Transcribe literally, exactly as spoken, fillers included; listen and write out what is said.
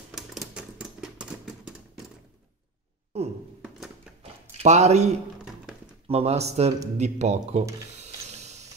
Mm. Pari, ma master di poco.